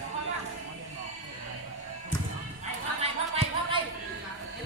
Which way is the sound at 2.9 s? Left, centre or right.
Centre.